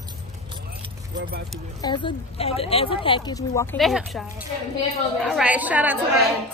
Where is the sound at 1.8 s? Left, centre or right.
Centre.